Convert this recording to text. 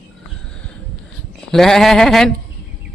લે.